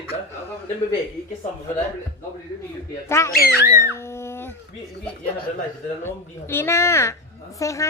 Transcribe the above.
Den beveger ikke sammen med deg. Da blir det mye bedre. จ้าเอ Jeg hadde leita etter den nå, men de hadde ลีน่า say hi.